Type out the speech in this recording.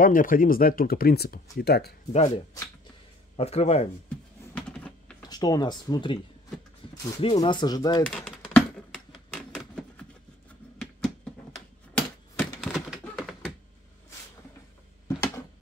Вам необходимо знать только принцип. Итак, далее. Открываем. Что у нас внутри? Внутри у нас ожидает